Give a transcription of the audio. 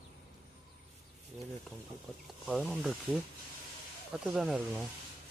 7, 8, 9, 10, 11 இருக்குது. 10 தானே இருக்கணும்.